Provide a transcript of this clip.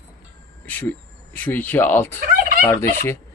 Şu iki alt kardeşi.